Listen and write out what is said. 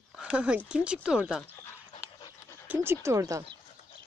Kim çıktı oradan? Kim çıktı oradan?